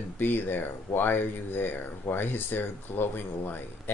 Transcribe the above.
Be there? Why are you there? Why is there a glowing light?